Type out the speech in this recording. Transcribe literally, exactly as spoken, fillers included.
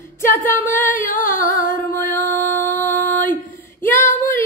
Çatamıyorum oy oy. Yağmur.